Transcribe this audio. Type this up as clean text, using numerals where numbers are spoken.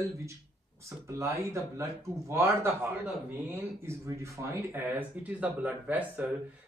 Which supply the blood toward the heart. So the vein is we defined as it is the blood vessel.